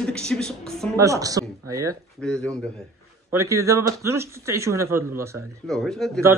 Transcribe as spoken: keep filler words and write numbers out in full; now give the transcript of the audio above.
داك الشيء باش قسم الله. باش قسم. اييه. بلادهم بخير. ولكن دابا ما تقدروش تعيشوا هنا في هذه البلاصة هذه. لا، واش غدير؟ الدار.